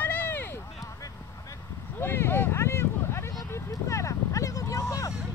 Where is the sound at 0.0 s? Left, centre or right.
Left.